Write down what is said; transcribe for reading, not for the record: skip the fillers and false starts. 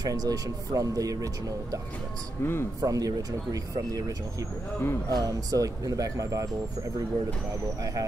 Translation from the original documents, from the original Greek, from the original Hebrew. So like in the back of my Bible, for every word of the Bible, I have